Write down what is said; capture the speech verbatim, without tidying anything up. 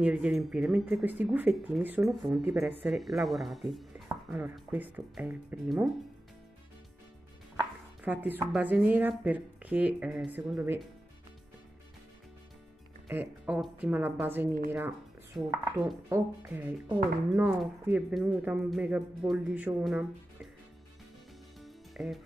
Di riempire, mentre questi gufettini sono pronti per essere lavorati. Allora, questo è il primo, fatti su base nera perché eh, secondo me è ottima la base nera sotto. Ok, oh no, qui è venuta un mega bolliciona. Ecco.